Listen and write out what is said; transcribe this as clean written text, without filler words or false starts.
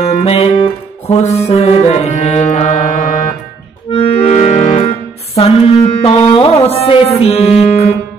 में खुश रहना। संतों से सीख।